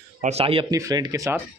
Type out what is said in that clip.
और शाही अपनी फ्रेंड के साथ।